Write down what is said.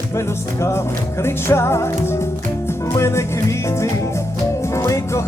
Пелюстками кричать, ми не квіти, ми кохані.